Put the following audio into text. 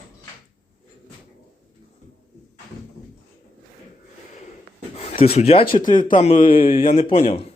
Ти суддя чи ти там, я не поняв.